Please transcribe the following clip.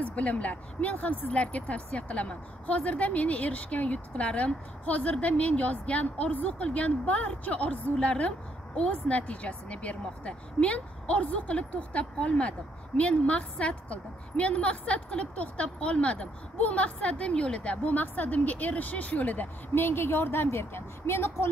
Bilimlar. Men ham sizlarga tavsiya qilaman. Hozirda meni erishgan yutuqlarim, hozirda men yozgan, orzu qilgan barcha orzularim o'z natijasini bermoqda. Men orzu qilib to'xtab qolmadim. Men maqsad qildim. Men maqsad qilib to'xtab qolmadim. Bu maqsadim yo'lida, bu maqsadimga erishish yo'lida menga yordam bergan, meni.